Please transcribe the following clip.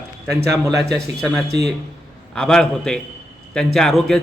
त्यांच्या मुलाच्या शिक्षणाची आबाळ होते, त्यांच्या आरोग्य.